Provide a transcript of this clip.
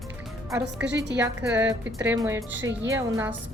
А розкажіть, як підтримують, чи є у нас